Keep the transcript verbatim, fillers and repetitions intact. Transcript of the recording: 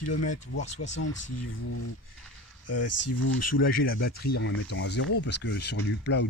Kilomètres, voire soixante si vous, euh, si vous soulagez la batterie en la mettant à zéro, parce que sur du plat ou